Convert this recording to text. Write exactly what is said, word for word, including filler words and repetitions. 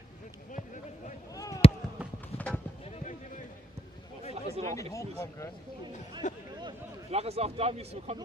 Flach ist aber auch echt mies. Flach ist auch da mies, wir kommen.